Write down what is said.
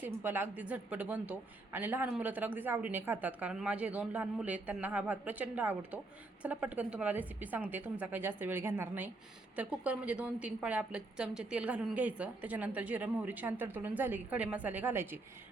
Simple, अगदी झटपट बनतो आणि लहान मुलं तर अगदीच आवडीने खातात, कारण माझे दोन लहान मुलं आहेत, त्यांना हा भात प्रचंड आवडतो. चला पटकन तुम्हाला रेसिपी सांगते, तुमचा काही जास्त वेळ घेणार नाही. तर कुकरमध्ये 2-3 पाळ्या आपलं चमचे तेल घालून घ्यायचं. त्याच्यानंतर जिरं मोहरी छान तडतडून झाली की खडे मसाले घालायचे.